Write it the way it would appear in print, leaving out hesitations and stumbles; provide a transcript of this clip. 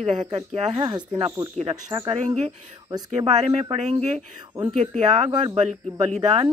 रहकर क्या है, हस्तिनापुर की रक्षा करेंगे, उसके बारे में पढ़ेंगे। उनके त्याग और बलिदान।